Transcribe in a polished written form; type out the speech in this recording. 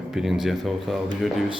Birinci yataq otağıdır gördüyünüz.